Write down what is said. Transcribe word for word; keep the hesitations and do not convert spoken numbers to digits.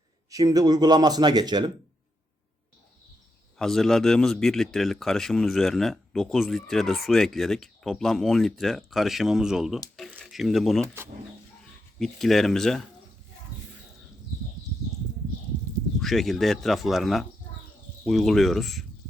Şimdi uygulamasına geçelim. Hazırladığımız bir litrelik karışımın üzerine dokuz litre de su ekledik. Toplam on litre karışımımız oldu. Şimdi bunu bitkilerimize bu şekilde etraflarına uyguluyoruz.